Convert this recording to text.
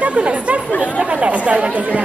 近くのスタッフに一言お声掛けください。